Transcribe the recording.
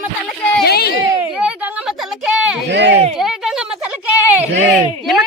తల్లికి జై. గంగమ్మ తల్లికి జై. గంగమ్మ తల్లికి జై.